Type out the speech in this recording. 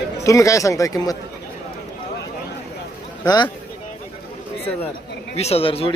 तुम्ही काय सांगताय किंमत? हा, 20,000. 20,000 जोडी.